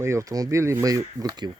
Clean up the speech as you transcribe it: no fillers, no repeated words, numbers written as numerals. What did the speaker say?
Мию автомобілі, мию бруківку.